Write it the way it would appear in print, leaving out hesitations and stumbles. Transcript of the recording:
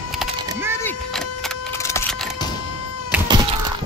Medic!